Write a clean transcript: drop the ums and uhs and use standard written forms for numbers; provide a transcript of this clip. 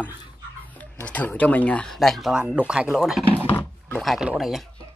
Thử cho mình đây, các bạn đục hai cái lỗ này, đục hai cái lỗ này nhé.